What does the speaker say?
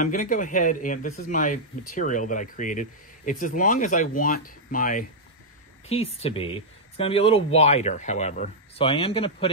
I'm gonna go ahead and this is my material that I created. It's as long as I want my piece to be. It's gonna be a little wider, however. So I am gonna put